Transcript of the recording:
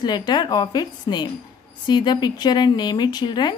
Letter of its name. See the picture and name it, children.